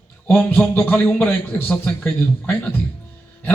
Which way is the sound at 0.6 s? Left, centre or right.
Left.